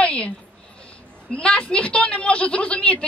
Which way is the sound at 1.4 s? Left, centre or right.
Left.